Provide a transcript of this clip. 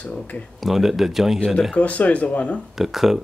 Okay. No, the joint here. So the cursor is the one, huh? The curve.